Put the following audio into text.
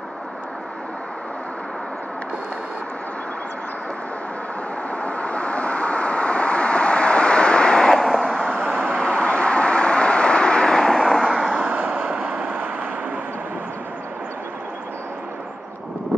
(no speech)